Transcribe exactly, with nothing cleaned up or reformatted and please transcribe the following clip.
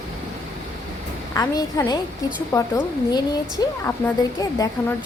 আমি এখানে কিছু পটল নিয়ে নিয়েছি আপনাদেরকে দেখানোর।